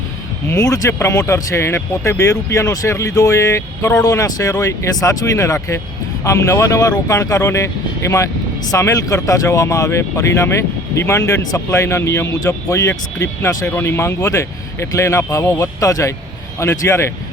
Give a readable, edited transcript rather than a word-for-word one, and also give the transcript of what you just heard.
મૂળ જે પ્રમોટર છે એણે પોતે 2 રૂપિયાનો શેર લીધો હોય, એ કરોડોના શેર હોય, એ સાચવીને રાખે. આમ નવા નવા રોકાણકારોને એમાં સામેલ કરતા જવામાં આવે. પરિણામે ડિમાન્ડ એન્ડ સપ્લાયના નિયમ મુજબ કોઈ એક સ્ક્રિપના શેરોની માંગ વધે એટલે એના ભાવો વધતા જાય અને જ્યારે